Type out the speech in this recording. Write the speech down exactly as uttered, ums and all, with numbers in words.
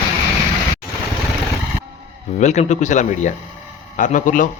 Welcome to Kushala media. ఆత్మకూరులో.